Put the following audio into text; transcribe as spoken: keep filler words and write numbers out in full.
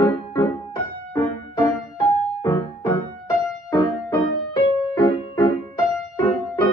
(no speech)